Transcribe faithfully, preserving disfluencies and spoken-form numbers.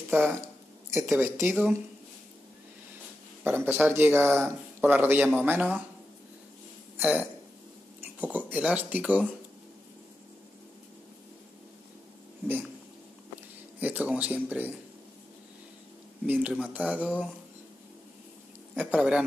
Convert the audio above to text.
Está este vestido. Para empezar llega por la rodilla más o menos. Es un poco elástico. Bien, esto como siempre bien rematado. Es para verano.